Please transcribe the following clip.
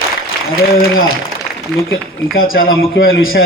అదేవిధంగా ఇంకా చాలా ముఖ్యమైన విషయాలు.